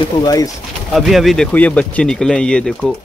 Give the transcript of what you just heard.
देखो गाइस अभी अभी देखो ये बच्चे निकले हैं, ये देखो।